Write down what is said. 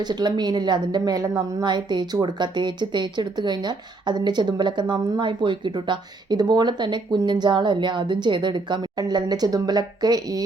വെച്ചിട്ടുള്ള മീനില്ല, അതിന്റെ മേലെ നന്നായി തേച്ച് കൊടുക്കുക. തേച്ചെടുത്ത് കഴിഞ്ഞാൽ അതിന്റെ ചെതുമ്പലൊക്കെ നന്നായി പോയി കിട്ടും കേട്ടോ. ഇതുപോലെ തന്നെ കുഞ്ഞഞ്ചാളല്ലേ അതും ചെയ്തെടുക്കാം. കണ്ടില്ല, അതിന്റെ ചെതുമ്പലൊക്കെ ഈ